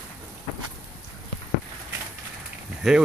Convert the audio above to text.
Here.